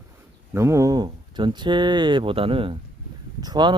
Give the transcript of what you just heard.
너무 전체보다는 초안은.